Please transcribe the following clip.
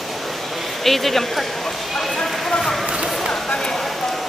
에이즐 겸 8.